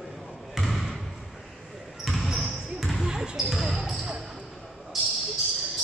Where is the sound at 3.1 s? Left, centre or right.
Centre.